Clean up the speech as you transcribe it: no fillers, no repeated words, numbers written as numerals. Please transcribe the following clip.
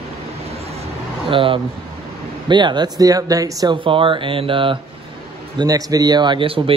But yeah, that's the update so far, and the next video, I guess, will be